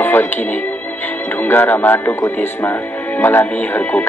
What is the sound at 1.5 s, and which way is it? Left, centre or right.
Speech, left.